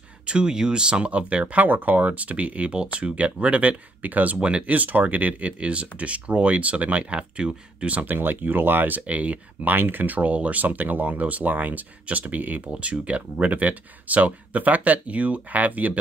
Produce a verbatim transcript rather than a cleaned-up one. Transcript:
to use some of their power cards to be able to get rid of it, because when it is targeted, it is destroyed. So they might have to do something like utilize a mind control or something along those lines just to be able to get rid of it. So the fact that you have the ability